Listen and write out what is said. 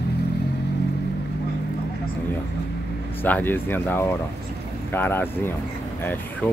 Aí, ó. Sardizinha da hora, ó. Carazinho, ó. É show.